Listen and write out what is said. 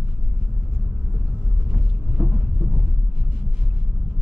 (no speech)